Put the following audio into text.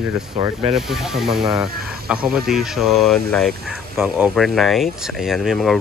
Resort. Meron po siya sa mga accommodation like pang overnight. Ayan, may mga